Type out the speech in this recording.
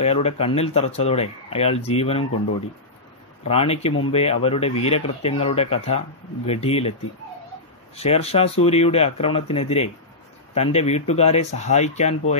അയാളുടെ കണ്ണിൽ തറച്ചതോടെ അയാൾ ജീവനും കൊണ്ടോടി. റാണിക്ക് മുമ്പേ അവരുടെ വീരകൃത്യങ്ങളുടെ കഥ ഗഢിയിലെത്തി. ഷേർഷാ സൂരിയുടെ ആക്രമണത്തിനെതിരെ തന്റെ വീട്ടുകാരെ സഹായിക്കാൻ പോയ.